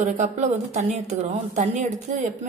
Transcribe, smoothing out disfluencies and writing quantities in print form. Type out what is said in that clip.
ஒரு கப்பில் வந்து தண்ணி எடுத்துக்கிறோம். தண்ணி எடுத்து எப்பவுமே